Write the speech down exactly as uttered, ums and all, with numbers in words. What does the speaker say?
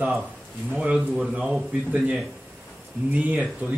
Stav i moj odgovor na ovo pitanje nije toliko.